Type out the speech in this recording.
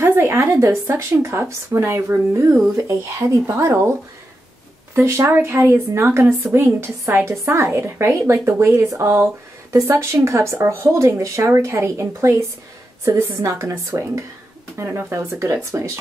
Because I added those suction cups, when I remove a heavy bottle, the shower caddy is not going to swing to side to side, right? Like the weight is all, the suction cups are holding the shower caddy in place, so this is not going to swing. I don't know if that was a good explanation.